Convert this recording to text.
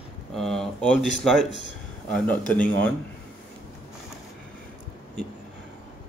All these lights are not turning on.